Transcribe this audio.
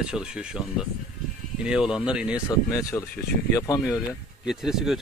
Çalışıyor şu anda. İneği olanlar ineği satmaya çalışıyor. Çünkü yapamıyor ya. Getirisi götürüsü.